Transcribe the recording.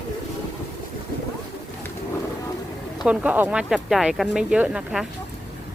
คนก็ออกมาจับจ่ายกันไม่เยอะนะคะ